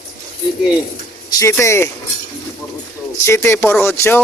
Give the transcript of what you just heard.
City. City. City 48.